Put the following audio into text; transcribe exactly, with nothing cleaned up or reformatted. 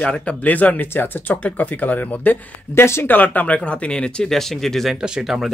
আরেকটা ব্লেজার নিচে আছে চকলেট কফি কালারের মধ্যে। ড্যাশিং কালারটা আমরা এখন হাতে নিয়ে নিচ্ছি, ড্যাশিং যে ডিজাইনটা সেটা আমরা।